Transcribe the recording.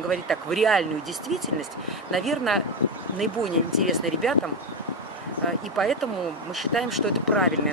Говорить так, в реальную действительность, наверное, наиболее интересно ребятам, и поэтому мы считаем, что это правильное.